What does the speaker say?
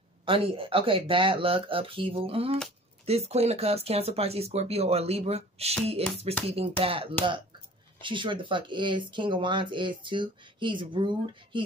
Okay, bad luck, upheaval. This Queen of Cups, Cancer, Pisces, Scorpio, or Libra, she is receiving bad luck. She sure the fuck is. King of Wands is too. He's rude.